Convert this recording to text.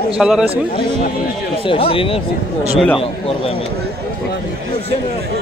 شحال الرئيس؟ 25000 جملة. و400.